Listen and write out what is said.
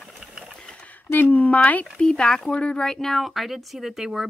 They might be backordered right now. I did see that they were